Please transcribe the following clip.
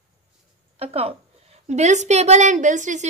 Account. Bills payable and bills receivable.